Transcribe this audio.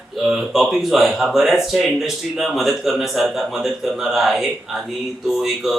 Topic जो आहे हा बऱ्याचशा इंडस्ट्रीला मदत करणारा आहे आणि तो एक.